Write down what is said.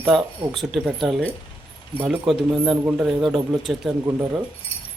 ఒక చుట్టు పెట్టాలి. బలు కొద్దిమంది అనుకుంటారు ఏదో డబ్బులు వచ్చేస్తాయి అనుకుంటారు.